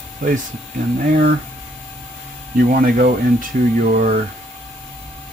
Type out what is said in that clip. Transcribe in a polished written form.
Place in there. You want to go into your